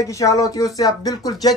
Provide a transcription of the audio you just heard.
की शाल होती है उससे आप बिल्कुल जज।